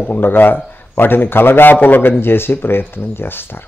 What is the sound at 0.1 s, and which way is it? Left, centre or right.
A man's voice, left.